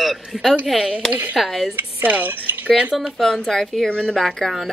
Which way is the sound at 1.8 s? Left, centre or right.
Right.